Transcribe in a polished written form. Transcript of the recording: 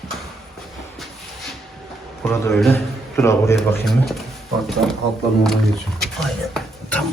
Burada öyle. Dur abi, oraya bakayım mı? Bak, hatların oradan geçiyor. Aynen. Tam.